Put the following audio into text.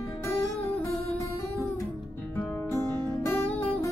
Ooh, ooh.